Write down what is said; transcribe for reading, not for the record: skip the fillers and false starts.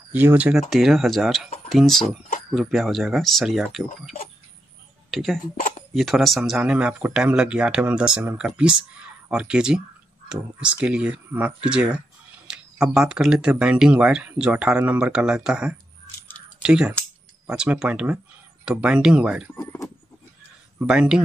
ये हो जाएगा 13,300 रुपया हो जाएगा सरिया के ऊपर, ठीक है। ये थोड़ा समझाने में आपको टाइम लग गया, 8 mm 10 mm का पीस और केजी, तो इसके लिए माफ़ कीजिएगा। अब बात कर लेते हैं बाइंडिंग वायर जो 18 नंबर का लगता है, ठीक है, पाँचवें पॉइंट में। तो बाइंडिंग वायर।